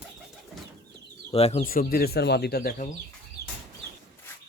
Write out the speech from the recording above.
তো এখন সবজি রেসার মাদিটা দেখাবো।